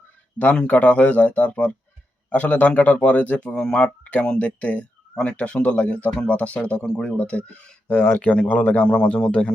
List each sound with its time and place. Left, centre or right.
0.5 s speech: left
4.0 s speech: left
7.9 s speech: left
8.4 s speech: left